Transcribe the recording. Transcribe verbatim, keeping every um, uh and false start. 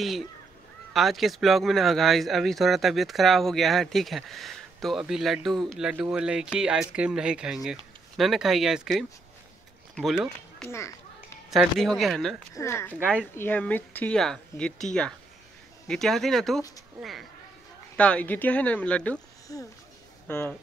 आज के इस ब्लॉग में ना गाइस अभी थोड़ा तबीयत ख़राब हो गया है, ठीक है। तो अभी लड्डू लड्डू बोले कि आइसक्रीम नहीं खाएंगे ना ना खाएगी आइसक्रीम? बोलो ना। सर्दी हो गया है ना। हाँ। गाइस यह मिठिया गिटिया गिटिया थी ना तू? ना। ता गिटिया है ना लड्डू? हाँ।